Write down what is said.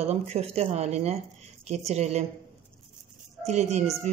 Köfte haline getirelim. Dilediğiniz.